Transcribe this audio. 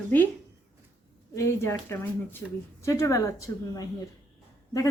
ছবি, এই যে একটা মাহিনের ছবি, ছোটবেলার ছবি মাহিনের। দেখা।